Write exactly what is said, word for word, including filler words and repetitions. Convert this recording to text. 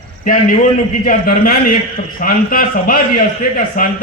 त्या निवडणुकीच्या दरम्यान एक सांगता सभा जी असते, त्या सांगता.